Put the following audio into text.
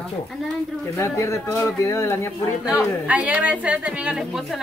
Que no pierde todos los videos de la niña Purita. No, ahí agradecer también al esposo de la